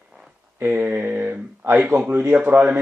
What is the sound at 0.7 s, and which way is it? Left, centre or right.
Speech, right.